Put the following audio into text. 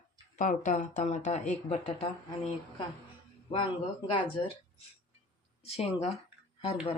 पावटा, टमाटा, एक बटाटा आणि एक वांग, गाजर, शेंगा, हरभरा.